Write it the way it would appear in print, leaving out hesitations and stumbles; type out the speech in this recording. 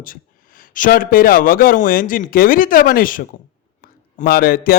છે. શર્ટ પહેર્યા વગર હું એન્જિન કેવી રીતે બની શકું? મારે અત્યારે.